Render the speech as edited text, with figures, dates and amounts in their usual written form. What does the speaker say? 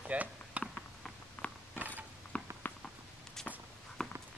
Okay.